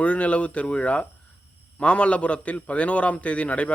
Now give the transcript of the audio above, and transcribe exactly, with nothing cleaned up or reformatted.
முழுநிலவு திருவிழா மாமல்லபுரத்தில் பதினோராம் தேதி நடைபெற.